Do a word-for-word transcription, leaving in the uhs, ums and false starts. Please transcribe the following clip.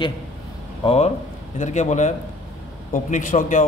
है। और इधर क्या बोला है, ओपनिंग स्टॉक क्या।